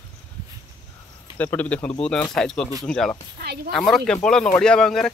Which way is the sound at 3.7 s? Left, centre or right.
Centre.